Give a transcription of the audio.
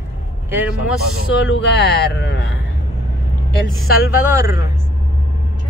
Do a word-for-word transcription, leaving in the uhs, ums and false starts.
Hermoso lugar. El Salvador.